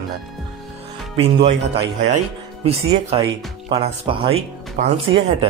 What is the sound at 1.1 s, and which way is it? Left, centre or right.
Speech, right.